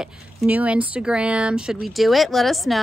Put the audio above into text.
New Instagram. Should we do it? Let us know.